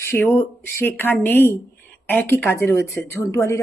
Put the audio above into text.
সেও সেখানেই একই কাজে রয়েছে। ঝন্টু আলীর।